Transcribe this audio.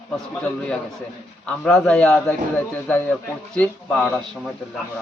Hospital লইয়া গেছে। আমরা যাইয়া যাইতে যাইতে যাইয়া পড়ছি 12টার সময় তেলিয়ামুড়া।